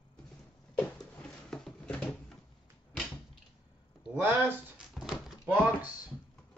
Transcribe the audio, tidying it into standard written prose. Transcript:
Last box.